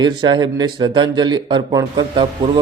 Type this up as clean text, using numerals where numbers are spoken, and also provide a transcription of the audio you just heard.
મીર સાહેબને શ્રદ્ધાંજલિ અર્પણ કરતા પૂર્વ.